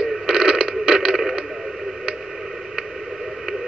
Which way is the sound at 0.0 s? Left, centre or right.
Right.